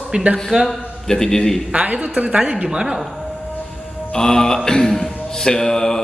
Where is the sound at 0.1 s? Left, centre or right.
Right.